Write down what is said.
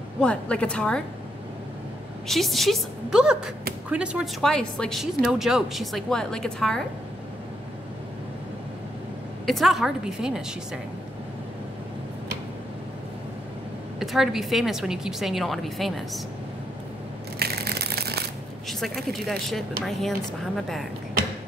What? Like it's hard? She's, look, Queen of Swords twice. Like, she's no joke. She's like, what? Like it's hard? It's not hard to be famous, she's saying. It's hard to be famous when you keep saying you don't want to be famous. She's like, I could do that shit with my hands behind my back.